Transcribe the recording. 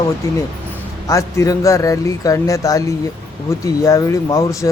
वतीने आज तिरंगा रॅली काढण्यात आली होती. यावेळी माहूर शहर.